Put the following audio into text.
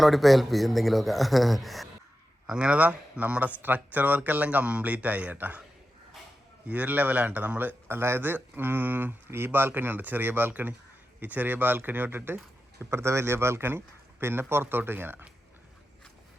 ഓടിപ്പോയി ഹെൽപ്പ് ചെയ്യും എന്തെങ്കിലുമൊക്കെ. അങ്ങനെതാ നമ്മുടെ സ്ട്രക്ചർ വർക്കെല്ലാം കംപ്ലീറ്റ് ആയി കേട്ടാ. ഈ ഒരു ലെവലാണ് കേട്ടോ നമ്മൾ. അതായത് ഈ ബാൽക്കണി ഉണ്ട്, ചെറിയ ബാൽക്കണി. ഈ ചെറിയ ബാൽക്കണി തൊട്ടിട്ട് ഇപ്പുറത്തെ വലിയ ബാൽക്കണി, പിന്നെ പുറത്തോട്ട് ഇങ്ങനെ.